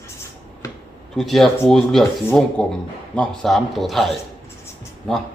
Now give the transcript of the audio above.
ทุเทียปูเลือกสีวงกลมเนาะสามตัวท้าย เนาะ